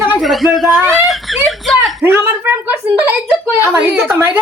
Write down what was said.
মানুষ যা। ইজ্জত, আমার প্রেম করছেন বলে ইজ্জত কই? আমার ইজ্জত তো মাইরে।